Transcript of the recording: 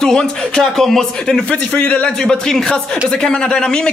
Du Hund klarkommen musst, denn du fühlst dich für jede Line so übertrieben krass, das erkennt man an deiner Mimik.